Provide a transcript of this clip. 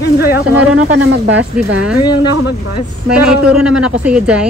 Enjoy ako. So marunong ka na mag-bus, di ba? Marunong na ako mag-bus. May naituro naman ako sa iyo, Jai.